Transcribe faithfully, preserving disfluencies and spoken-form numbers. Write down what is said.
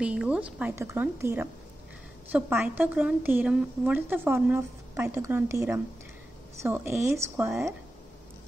We use Pythagorean theorem. So Pythagorean theorem, what is the formula of Pythagorean theorem? So a square.